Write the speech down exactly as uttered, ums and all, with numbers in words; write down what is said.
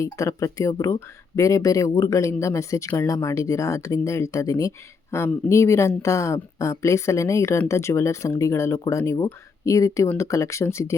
ಈ ಥರ ಪ್ರತಿಯೊಬ್ಬರು ಬೇರೆ ಬೇರೆ ಊರುಗಳಿಂದ ಮೆಸೇಜ್ಗಳನ್ನ ಮಾಡಿದ್ದೀರಾ, ಅದರಿಂದ ಹೇಳ್ತಾ ಇದ್ದೀನಿ. ನೀವಿರೋಂಥ ಪ್ಲೇಸಲ್ಲೇ ಇರೋಂಥ ಜ್ಯುವೆಲರ್ಸ್ ಅಂಗಡಿಗಳಲ್ಲೂ ಕೂಡ ನೀವು ಈ ರೀತಿ ಒಂದು ಕಲೆಕ್ಷನ್ಸ್ ಇದೆಯಾ.